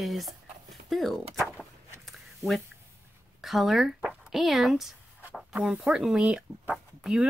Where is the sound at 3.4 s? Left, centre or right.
Centre.